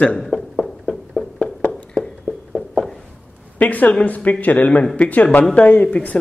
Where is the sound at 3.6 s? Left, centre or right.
Left.